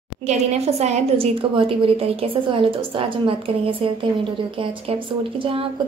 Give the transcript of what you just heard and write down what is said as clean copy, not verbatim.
Gary ने फंसाया दिलजीत को बहुत ही बुरी तरीके से। तो हेलो दोस्तों, आज हम बात करेंगे सेलते वीडियो के आज के एपिसोड की, जहां आपको।